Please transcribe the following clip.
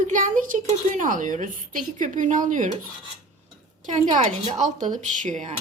Köpüklendikçe köpüğünü alıyoruz. Üstteki köpüğünü alıyoruz. Kendi halinde altta da pişiyor yani.